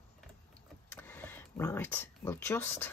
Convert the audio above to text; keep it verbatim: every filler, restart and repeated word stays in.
Right, we'll just